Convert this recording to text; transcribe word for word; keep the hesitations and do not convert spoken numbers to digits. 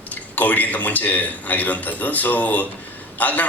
ಕೋವಿಡ್ಗಿಂತ ಮುಂಚೆ ಆಗಿರುವಂಥದ್ದು. ಸೊ ಆಗ ನಾನು.